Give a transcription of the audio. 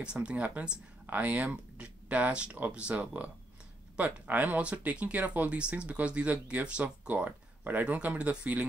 If something happens, I am detached observer. But I am also taking care of all these things because these are gifts of God. But I don't come into the feeling.